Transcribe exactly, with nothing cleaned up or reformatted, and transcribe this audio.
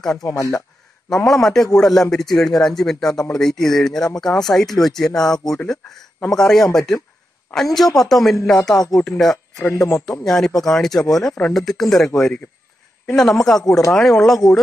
Confirm അല്ല. നമ്മളെ മറ്റേ കൂടെല്ലാം പിരിച്ചു കഴിഞ്ഞാൽ ഒരു അഞ്ച് മിനിറ്റിനകത്ത് നമ്മൾ വെയിറ്റ് ചെയ്ത് കഴിഞ്ഞാൽ നമുക്ക് ആ സൈറ്റിൽ വെച്ച് തന്നെ ആ കൂട്ടിൽ നമുക്കറിയാൻ പറ്റും. അഞ്ചോ പത്തോ മിനിറ്റിനകത്ത് ആ കൂട്ടിന്റെ ഫ്രണ്ട് മൊത്തം ഞാനിപ്പോൾ കാണിച്ച പോലെ ഫ്രണ്ട് തിക്കും തിരക്കുമായിരിക്കും. പിന്നെ നമുക്ക് ആ കൂട്, റാണി ഉള്ള കൂട്.